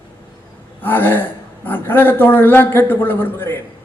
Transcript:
ஆக நான் கழகத்தோழர்களெல்லாம் கேட்டுக்கொள்ள விரும்புகிறேன்.